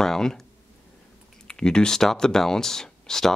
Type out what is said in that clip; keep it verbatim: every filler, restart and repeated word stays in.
Crown. You do stop the balance, stop.